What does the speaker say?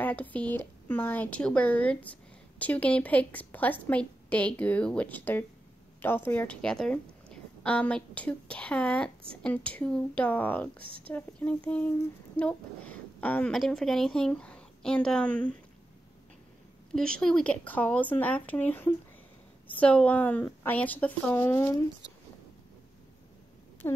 I had to feed my two birds, two guinea pigs, plus my degu, which they're all three are together. My two cats and two dogs. Did I forget anything? Nope. I didn't forget anything. And usually we get calls in the afternoon. So, I answer the phone. And